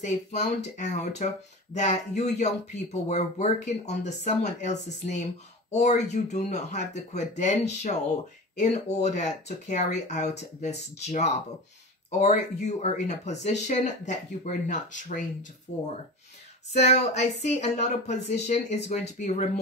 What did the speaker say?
They found out that you young people were working under someone else's name, or you do not have the credential in order to carry out this job, or you are in a position that you were not trained for. So I see a lot of position is going to be removed.